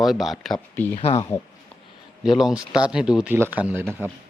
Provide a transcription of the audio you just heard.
บาทครับ ปี 56 เดี๋ยวลองสตาร์ทให้ดูทีละคันเลยนะครับ